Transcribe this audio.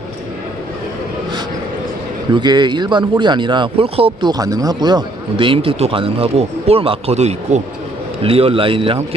요게 일반 홀이 아니라 홀컵도 가능하고요. Name tag도 가능하고 볼 마커도 있고 real line이랑 함께.